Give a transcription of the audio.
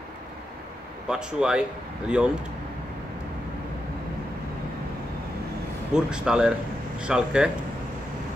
Batshuayi, Lyon. Burgstaller, Schalke.